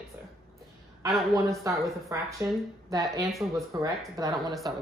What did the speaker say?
Answer. I don't want to start with a fraction. That answer was correct, but I don't want to start with